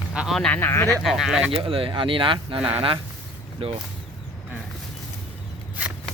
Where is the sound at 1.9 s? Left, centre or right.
Right.